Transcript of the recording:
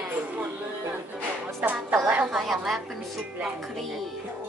แต่ว่า นะคะอย่างแรกเป็นซุปบรอกโคลี